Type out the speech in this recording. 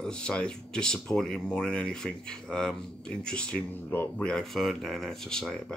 As I say, it's disappointing more than anything. Interesting what Rio Ferdinand had to say about.